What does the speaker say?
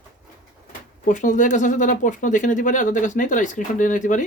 প্রশ্ন যাদের কাছে আছে তারা প্রশ্ন দেখে নিতে পারে, আর যাদের কাছে নেই তারা স্ক্রিনশট নিয়ে নিতে পারি।